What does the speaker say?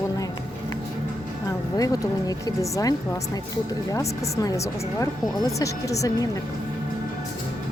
Вони виготовлені, який дизайн класний. Тут в'язка знизу, а зверху, але це шкірзамінник.